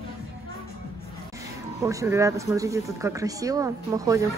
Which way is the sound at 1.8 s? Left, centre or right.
Centre.